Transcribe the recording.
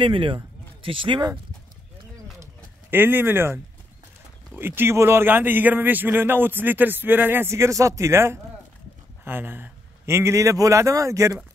Million. Tinchlikmi? 50 million. Ikkiga bo'lib olganda 25 milliondan 30 litr sut beradigan sigirni sotdinglar. Ana. Yengilliklar bo'ladimi?